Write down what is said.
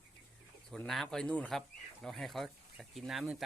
ส่วนน้ำก็นู่นครับ เราให้เขากินน้ำ